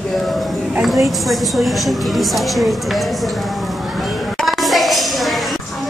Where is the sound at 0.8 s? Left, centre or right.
Centre.